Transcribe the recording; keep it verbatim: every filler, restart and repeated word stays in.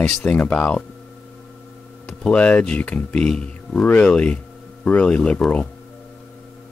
Nice thing about the pledge, you can be really, really liberal.